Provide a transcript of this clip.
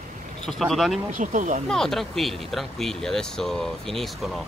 Il suo stato d'animo? Il suo stato d'animo. No, tranquilli, tranquilli, adesso finiscono.